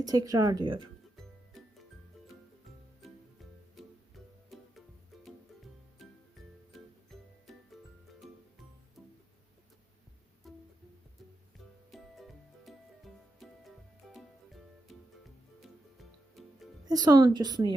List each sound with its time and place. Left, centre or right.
0.0 s a woman's voice: centre
3.8 s music: centre
6.7 s music: centre
10.4 s music: centre
11.9 s music: centre
16.8 s a woman's voice: centre